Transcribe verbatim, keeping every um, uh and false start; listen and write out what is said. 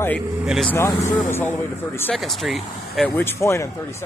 Right and is not in service all the way to thirty-second Street, at which point on thirty-second.